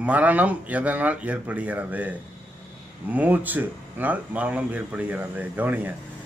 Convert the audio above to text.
மரணம் எதனால் ஏற்படுகிறது? மூச்சுனால் மரணம் ஏற்படுகிறது. கவனிங்க.